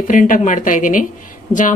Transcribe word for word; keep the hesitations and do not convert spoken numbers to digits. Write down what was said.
ಡಿಫ್ರೆಂಟಾಗಿ ಮಾಡ್ತಾ ಇದ್ದೀನಿ. ಜಾಮ್.